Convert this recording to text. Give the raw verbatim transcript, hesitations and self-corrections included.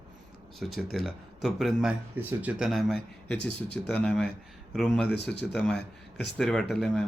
स्वच्छतेला. तोपर्यंत माय ही स्वच्छता नाही माय, ह्याची स्वच्छता नाही माय, रूममध्ये स्वच्छता माय, कसं तरी वाटायला माय.